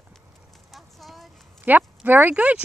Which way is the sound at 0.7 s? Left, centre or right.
Centre.